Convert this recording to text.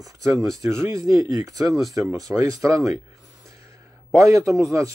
К ценности жизни и к ценностям своей страны. Поэтому, значит,